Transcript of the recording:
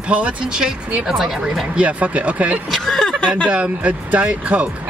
Neapolitan shake? That's like everything. Yeah, fuck it, okay. And a Diet Coke.